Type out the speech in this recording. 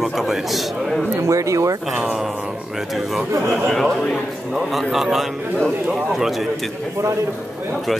Wakabayashi. And where do you work? Where do you work? I'm graduated.